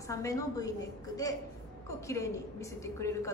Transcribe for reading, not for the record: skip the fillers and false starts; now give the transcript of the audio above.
浅めの V ネックでこう綺麗に見せてくれるか。